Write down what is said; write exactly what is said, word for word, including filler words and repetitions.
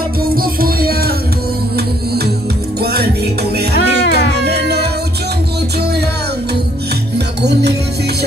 Mapungufu yangu, kwani umeandika maneno ya uchungu juu yangu na kunirithisha.